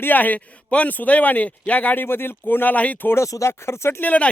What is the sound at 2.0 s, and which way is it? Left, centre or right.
Speech, left.